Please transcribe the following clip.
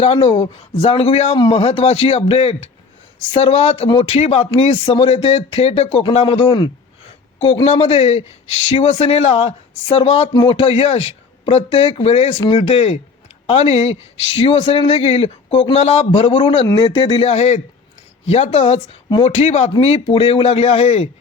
मित्रांनो, जाणून घेऊया महत्त्वाची अपडेट. सर्वात मोठी बातमी समोर येते थेट कोकणामधून. कोकणामध्ये शिवसेनेला सर्वात मोठं यश प्रत्येक वेळेस मिळते आणि शिवसेनेने देखील कोकणाला भरभरून नेते दिले आहेत. यातच मोठी बातमी पुढे येऊ लागली आहे.